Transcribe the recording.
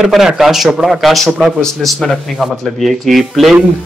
पर है आकाश चोपड़ा। आकाश चोपड़ा को इस लिस्ट में रखने का मतलब ये कि प्लेइंग